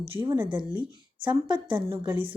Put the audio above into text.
ಜೀವನದಲ್ಲಿ ಸಂಪತ್ತನ್ನು ಗಳಿಸುವ.